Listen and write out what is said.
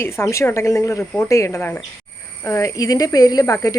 സംശയം ഉണ്ടെങ്കിൽ നിങ്ങൾ റിപ്പോർട്ട് ചെയ്യേണ്ടതാണ്. ഇതിന്റെ പേരിൽ ബക്കറ്റ്.